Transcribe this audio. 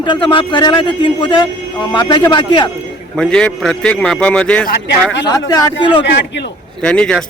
क्विंटलचं माप करायला ते तीन पोते माप्याचे बाकी आहेत. म्हणजे प्रत्येक मापामध्ये 7 ते 8 किलो होतो. त्यांनी जास्त.